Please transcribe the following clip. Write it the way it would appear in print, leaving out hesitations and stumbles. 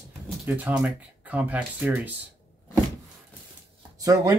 The Atomic Compact Series. So when